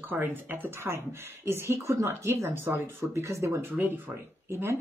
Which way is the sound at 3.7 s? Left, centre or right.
Right.